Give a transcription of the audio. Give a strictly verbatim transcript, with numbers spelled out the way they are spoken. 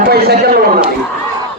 ముప్పై సెకండ్లు ఉన్నది.